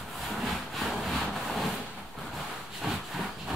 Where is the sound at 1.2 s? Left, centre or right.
Centre.